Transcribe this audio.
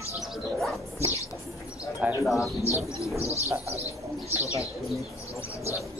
Aenda wapi? Toka chini.